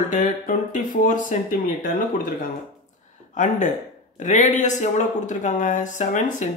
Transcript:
24 சென்டிமீட்டர்னு கொடுத்துருக்காங்க. And radius எவ்வளோ கொடுத்துருக்காங்க? 7 சென்டிமீட்டர்.